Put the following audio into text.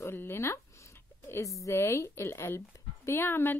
لنا إزاي القلب بيعمل.